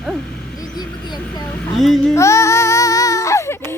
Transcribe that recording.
ยี่เมื่อกี้ยังแซว ยี่ยี่